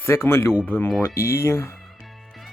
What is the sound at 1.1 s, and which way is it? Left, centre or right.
Speech, left.